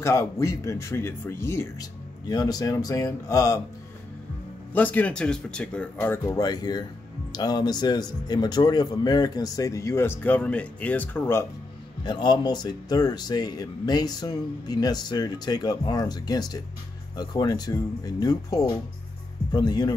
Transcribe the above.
How we've been treated for years. You understand what I'm saying? Let's get into this particular article right here. It says a majority of Americans say the U.S. government is corrupt, and almost a third say it may soon be necessary to take up arms against it, according to a new poll from the